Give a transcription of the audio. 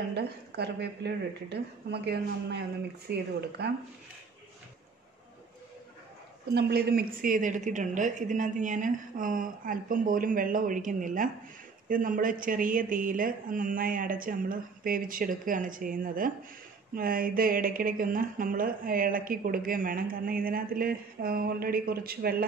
രണ്ട് കറിവേപ്പിലയൂടെ ഇട്ടിട്ട് നമുക്കിത് നന്നായി ഒന്ന് മിക്സ് ചെയ്ത് കൊടുക്കാം. അപ്പം നമ്മളിത് മിക്സ് ചെയ്തെടുത്തിട്ടുണ്ട്. ഇതിനകത്ത് ഞാൻ അല്പം പോലും വെള്ളം ഒഴിക്കുന്നില്ല. ഇത് നമ്മൾ ചെറിയ തീയിൽ നന്നായി അടച്ച് നമ്മൾ വേവിച്ചെടുക്കുകയാണ് ചെയ്യുന്നത്. ഇത് ഇടയ്ക്കിടയ്ക്കൊന്ന് നമ്മൾ ഇളക്കി കൊടുക്കുകയും വേണം. കാരണം ഇതിനകത്തിൽ ഓൾറെഡി കുറച്ച് വെള്ളം.